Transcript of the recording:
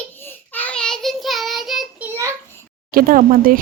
আমি একদিন খেলা যাচ্ছিলাম। কিন্তু আমাদের।